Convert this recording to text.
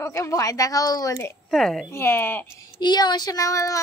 ওকে ভয় দেখাবো বলে। তাই? হ্যাঁ, ই আমার সোনা। আমার।